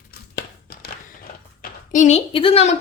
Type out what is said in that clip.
ഇനി ഇത് നമുക്ക്